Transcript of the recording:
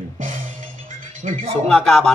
Súng AK bắn.